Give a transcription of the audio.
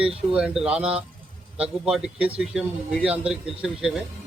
And Rana Daggubati case విషయం media అందరికీ తెలిసిన విషయమే.